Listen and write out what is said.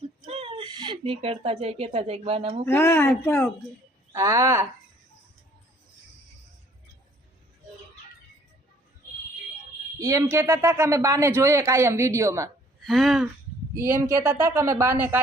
નીકળતા જાય, કેતા જાય કે બાના મૂકો. હા, પગ. હા. ઈ એમ કેતા હતા કે અમે બાને જોઈએ કાયમ વિડીયોમાં. હા. ઈ એમ કેતા હતા કે અમે બાને.